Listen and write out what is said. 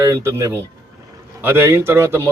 ఉంటుందేమో. అది అయిన తర్వాత.